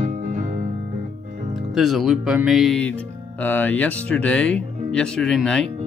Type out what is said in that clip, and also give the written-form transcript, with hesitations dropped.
This is a loop I made yesterday night.